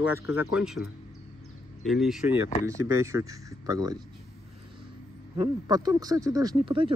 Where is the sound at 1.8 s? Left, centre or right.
Centre.